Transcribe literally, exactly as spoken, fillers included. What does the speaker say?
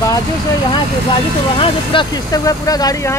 बाजू से यहाँ से, बाजू से वहाँ से पूरा खींचते हुए पूरा गाड़ी यहाँ।